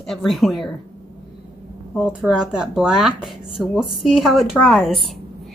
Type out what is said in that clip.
Everywhere. All throughout that black. So we'll see how it dries.